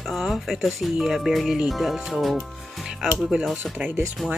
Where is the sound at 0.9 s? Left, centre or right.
Centre.